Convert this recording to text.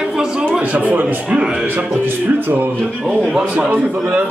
Einfach so. Ich hab vorher gespült. Ich hab doch gespült zu Hause. Oh, warte mal.